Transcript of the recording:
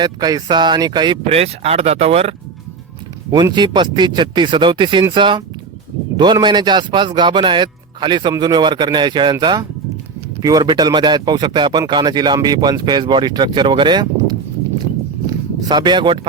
आहेत, काही सहा आणि काही फ्रेश आठ दातावर. उंची 35, 36, 37 इंच. 2 महिन्याच्या आसपास गाभण आहेत. खाली समजून व्यवहार करणे आहे शेळ्यांचा. प्युअर बिटलमध्ये आहेत. पाहू शकता आपण कानाची लांबी, पंच face, body structure वगैरे. साबिया गोट.